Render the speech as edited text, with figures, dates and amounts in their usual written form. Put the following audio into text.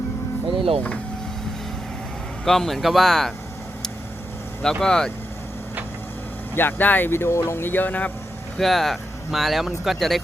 ไม่ได้ลง ก็เหมือนกับว่า เราก็ อยากได้วิดีโอลงเยอะๆนะครับ เพื่อมาแล้วมันก็จะได้